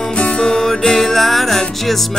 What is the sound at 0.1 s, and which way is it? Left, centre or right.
Music, left.